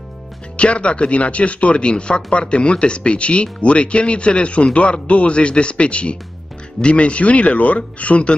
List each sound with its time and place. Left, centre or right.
0.6 s speech: left